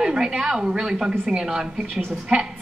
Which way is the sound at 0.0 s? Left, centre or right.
Centre.